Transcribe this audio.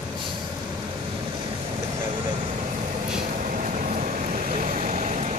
(no speech)